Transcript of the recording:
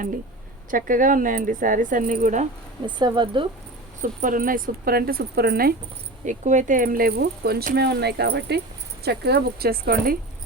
అండి. చక్కగా ఉన్నాయండి శారీస్ అన్నీ కూడా, మిస్ అవ్వద్దు. సూపర్ ఉన్నాయి, సూపర్ అంటే సూపర్ ఉన్నాయి. ఎక్కువైతే ఏం లేవు, కొంచెమే ఉన్నాయి కాబట్టి చక్కగా బుక్ చేసుకోండి.